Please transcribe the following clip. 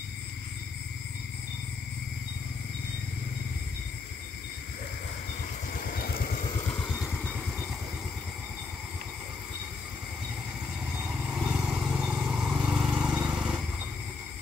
(no speech)